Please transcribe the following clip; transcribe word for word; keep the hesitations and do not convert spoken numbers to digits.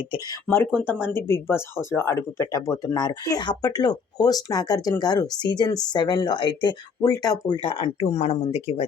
అయితే మరికొంతమంది big boss హౌస్లో అడుగు పెట్టబోతున్నారు. అప్పట్లో హోస్ట్ నాగార్జున గారు సీజన్ సెవెన్లో అయితే ఉల్టా పుల్టా అంటూ మన ముందుకి.